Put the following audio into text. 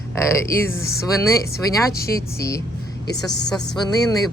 Із свинячі ці, із со свинини.